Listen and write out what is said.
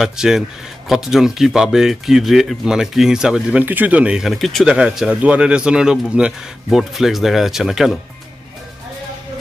পাচ্ছেন, কতজন কি পাবে, কি মানে কি হিসাবে দিবেন, কিছুই তো নেই এখানে, কিচ্ছু দেখা যাচ্ছে না। দুয়ারে রেশনেরও বোর্ড ফ্লেক্স দেখা যাচ্ছে না, কেন?